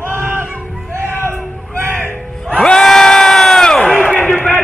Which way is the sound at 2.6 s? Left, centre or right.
Centre.